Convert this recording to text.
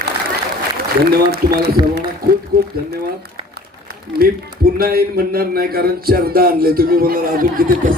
धन्यवाद तुम्हाला सर्वांना, खूप खूप धन्यवाद. मी पुन्हा येईन म्हणणार नाही, कारण चारदा आणले. तुम्ही बोलणार अजून किती.